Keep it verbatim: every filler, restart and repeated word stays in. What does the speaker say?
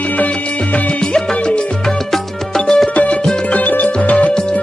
(no speech)